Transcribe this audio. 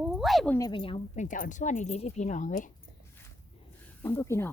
ย เบิ่งแหน่เป็นหยัง เป็นตาอ่อนซ้อนอีหลีเด้พี่น้องเอ้ย เบิ่งดูพี่น้อง